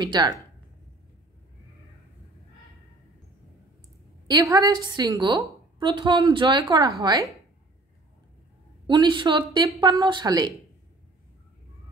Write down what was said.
Metre. Everest শৃঙ্গ প্রথম জয় করা হয় 1953 সালে।